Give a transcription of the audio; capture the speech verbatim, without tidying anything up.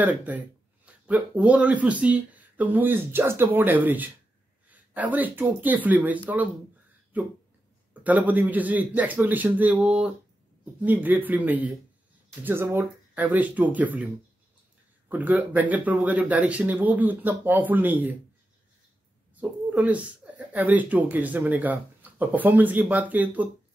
रखता है। पर overall if you see, the movie is just about average, average to okay film है। Not जो थलपति विजय से इतने एक्सपेक्टेशन थे, वो उतनी ग्रेट फिल्म नहीं है। It's just about average to okay film. Venkat Prabhu का जो डायरेक्शन है, वो भी उतना पावरफुल नहीं है। So overall is average to okay, जैसे मैंने कहा। और परफॉर्मेंस की बात करें तो।